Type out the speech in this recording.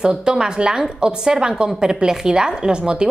Thomas Lang observan con perplejidad los motivos.